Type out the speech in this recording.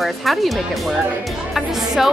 How do you make it work? I'm just so